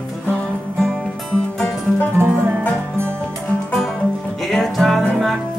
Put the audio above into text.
For long. Yeah, darling, my.